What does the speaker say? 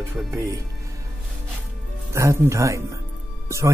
It would be. They hadn't time. So.